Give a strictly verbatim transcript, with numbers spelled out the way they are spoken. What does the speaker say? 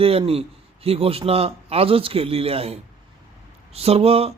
यांनी ही घोषणा आजच केलेली आहे. सर्व.